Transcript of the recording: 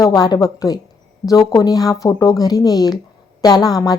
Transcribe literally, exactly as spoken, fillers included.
वाट बघतोय. जो कोणी हा फोटो घरी नेईल त्याला.